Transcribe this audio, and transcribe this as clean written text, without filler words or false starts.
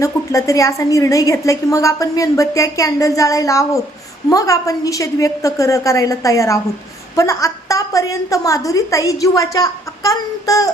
कुठला तरी असा निर्णय घेतला की मग आपण मेणबत्त्या, कॅन्डल जाळायला आहोत, मग आपण निषेध व्यक्त करायला तयार आहोत. पण आत्तापर्यंत माधुरीताई जीवाच्या अकांत.